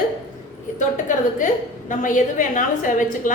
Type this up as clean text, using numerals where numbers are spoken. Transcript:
தொட்டுக்கிறதுக்கு நம்ம எது வேணாலும் வச்சுக்கலாம்.